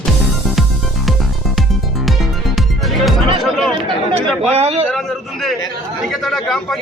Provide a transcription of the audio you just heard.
జరుగుతుంది. గ్రామ.